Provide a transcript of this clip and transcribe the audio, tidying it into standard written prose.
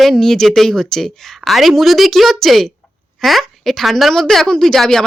নিয়ে যেতেই হচ্ছে। আর এই মুজো দিয়ে কি হচ্ছে? হ্যাঁ, এই ঠান্ডার মধ্যে এখন তুই যাবি।